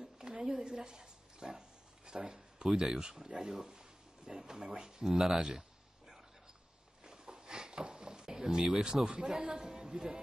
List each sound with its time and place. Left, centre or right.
0.4 s speech: right
5.4 s a sound: right
8.6 s speech: centre